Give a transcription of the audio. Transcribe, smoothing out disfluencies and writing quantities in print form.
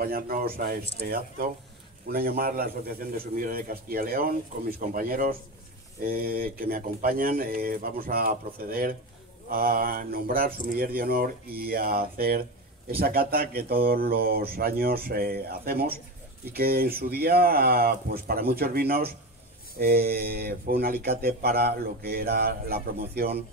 Acompañarnos a este acto. Un año más la Asociación de Sumilleres de Castilla y León, con mis compañeros que me acompañan, vamos a proceder a nombrar sumiller de honor y a hacer esa cata que todos los años hacemos y que en su día, pues para muchos vinos, fue un alicate para lo que era la promoción.